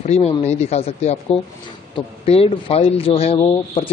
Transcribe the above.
Free में हम नहीं दिखा सकते आपको। तो पेड फाइल जो है वो परचेज।